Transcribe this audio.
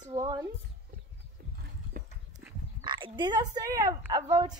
Swans. There's a story about.